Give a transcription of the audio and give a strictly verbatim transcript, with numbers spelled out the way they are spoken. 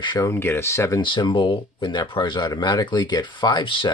Shown, get a seven symbol, win that prize automatically. Get five